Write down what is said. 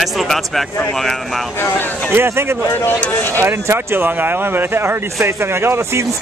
Nice little bounce back from Long Island Mile. Yeah, I think I didn't talk to you Long Island, but I heard you say something like, "Oh, the season's